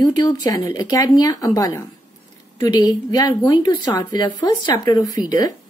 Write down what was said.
YouTube channel Academia Ambala. Today we are going to start with our first chapter of Reader,